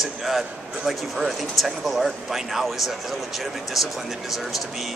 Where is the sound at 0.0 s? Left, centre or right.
Centre.